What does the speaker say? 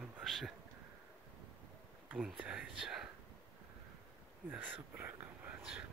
Și puntea aici, deasupra copaci.